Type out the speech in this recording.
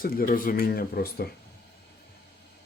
Це для розуміння просто.